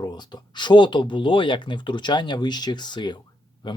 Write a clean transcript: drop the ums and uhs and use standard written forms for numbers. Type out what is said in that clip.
Просто. Що то було, як не втручання вищих сил? Ви